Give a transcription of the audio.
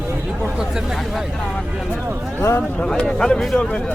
Report করছেন নাকি ভাই? খালি ভিডিও।